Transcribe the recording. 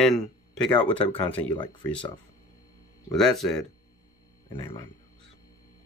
And pick out what type of content you like for yourself. With that said, and I'm.